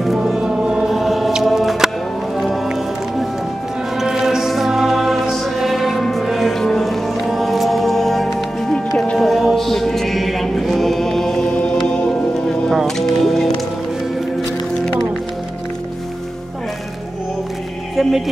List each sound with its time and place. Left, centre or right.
0.0 s music: centre
0.4 s music: centre
0.8 s choir: centre
1.4 s music: centre
8.7 s music: centre
9.2 s chant: centre
11.8 s music: centre